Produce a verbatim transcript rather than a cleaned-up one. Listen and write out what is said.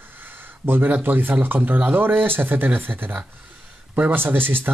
Volver a actualizar los controladores, etcétera, etcétera. Pruebas a desinstalar.